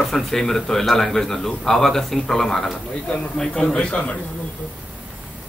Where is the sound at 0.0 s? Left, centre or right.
Centre.